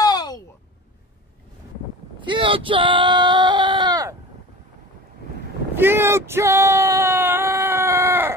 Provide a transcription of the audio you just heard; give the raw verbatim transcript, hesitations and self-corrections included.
Future! Future!